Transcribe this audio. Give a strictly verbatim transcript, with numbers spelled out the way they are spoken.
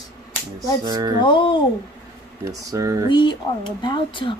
Yes, Let's sir. go. Yes, sir. We are about to